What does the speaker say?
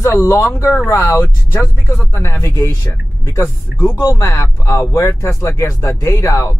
A longer route just because of the navigation, because Google Map, where Tesla gets the data.